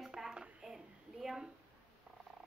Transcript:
Back in. Liam.